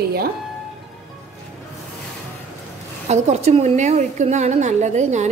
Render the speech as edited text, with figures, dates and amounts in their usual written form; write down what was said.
ചെയ്യുക. അത് കുറച്ച് മുന്നേ ഒഴിക്കുന്നതാണ് നല്ലത്. ഞാൻ